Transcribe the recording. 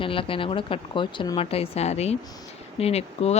ఫంక్షన్లకైనా కూడా కట్టుకోవచ్చు అనమాట ఈ శారీ. నేను ఎక్కువగా.